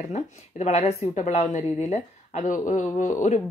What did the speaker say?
ഇത് വളരെ സ്യൂട്ടബിൾ ആവുന്ന രീതിയിൽ അത് ഒരു.